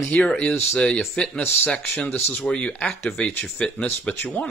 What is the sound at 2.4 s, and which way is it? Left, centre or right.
Speech, left.